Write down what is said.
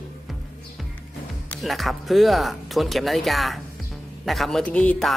นะครับเพื่อทวนเข็มนาฬิกา นะครับเมื่อกี้ตา